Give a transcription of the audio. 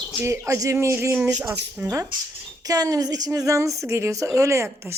Bir acemiliğimiz aslında. Kendimiz içimizden nasıl geliyorsa öyle yaklaştık.